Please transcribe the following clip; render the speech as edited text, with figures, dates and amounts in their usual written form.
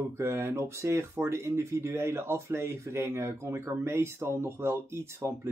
En op zich, voor de individuele afleveringen kon ik er meestal nog wel iets van plezier.